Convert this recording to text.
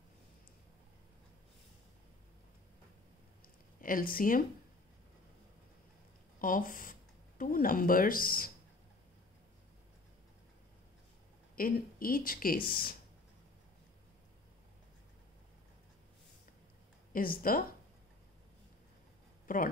LCM of two numbers in each case is the product.